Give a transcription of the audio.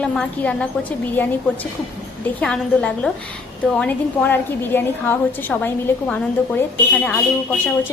মা কি রান্না করছে, বিরিয়ানি করছে, খুব দেখে আনন্দ লাগলো। তো অনেকদিন পর আর কি বিরিয়ানি খাওয়া হচ্ছে সবাই মিলে খুব আনন্দ করে। তো এখানে আলু কষা হচ্ছে।